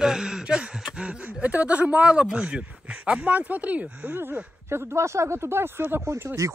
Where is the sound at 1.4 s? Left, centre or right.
Right.